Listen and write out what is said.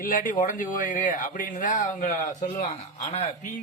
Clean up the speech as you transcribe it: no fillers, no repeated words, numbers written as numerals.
இல்லாட்டி உடஞ்சி போயிரு அப்படின்னு தான் அவங்க சொல்லுவாங்க. ஆனா